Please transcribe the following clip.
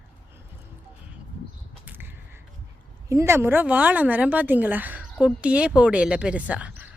இந்த முறை வாழை மரம் பார்த்தீங்களா, கொட்டியே போடையில பெருசாக.